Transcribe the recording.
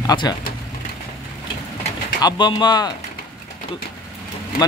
আচ্ছা, আব্বা আম্মা।